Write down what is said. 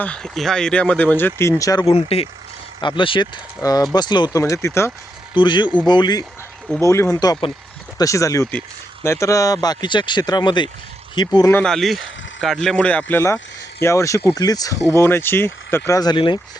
ह्या एरियामध्ये म्हणजे 3-4 गुंठे आपलं शेत बसलं होतं, म्हणजे तिथं तूर जी उबवली उबवली म्हणतो आपण तशी झाली होती. नाहीतर बाकीच्या क्षेत्रामध्ये ही पूर्ण नाली काढल्यामुळे आपल्याला यावर्षी कुठलीच उबवण्याची तक्रार झाली नाही.